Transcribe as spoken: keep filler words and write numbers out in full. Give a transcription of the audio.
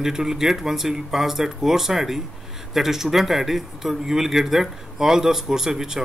It will get, once you will pass that course I D, that is student I D, so you will get that all those courses which are.